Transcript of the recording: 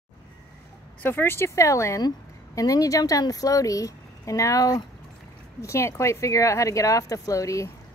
So first you fell in, and then you jumped on the floaty, and now you can't quite figure out how to get off the floaty.